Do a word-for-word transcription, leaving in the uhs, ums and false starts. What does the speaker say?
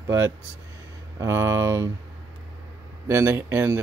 But um, and the, and.